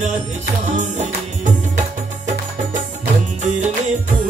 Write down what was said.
राधे श्याम रे। मंदिर में।